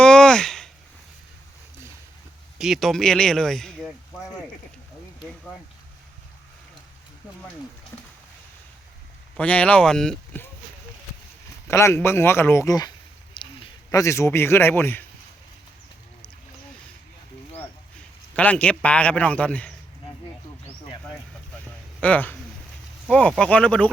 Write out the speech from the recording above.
ย กี่ตมเอเล่เลย ที่เดือดปล่อยไว้ เอาอีเสียงก่อน คือมัน พ่อใหญ่เล่าอัน กำลังเบิ่งหัวกะโหลกอยู่ เราสิสูบอีกคือใดบ่นี่ กำลังเก็บปลาครับพี่น้องตอนนี้ เออ โอ้ ปลาคอหรือปลาดุก